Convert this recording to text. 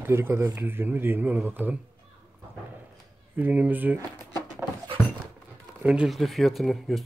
Kadar düzgün mü değil mi ona bakalım. Ürünümüzü öncelikle fiyatını göstereyim.